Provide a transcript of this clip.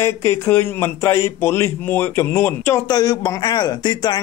គេឃើញមន្ត្រីប៉ូលីសមួយចំនួនចុះទៅបង្អើលទីតាំង។